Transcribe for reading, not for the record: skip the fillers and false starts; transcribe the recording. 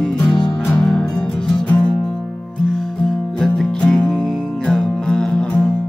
Is my song. Let the king of my heart.